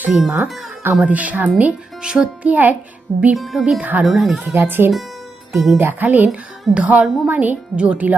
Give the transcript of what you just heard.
শ্রীমা আমাদের সামনে সত্যি এক বিপ্লবী ধারণা রেখে গেছেন। তিনি দেখালেন ধর্ম মানে জটিল।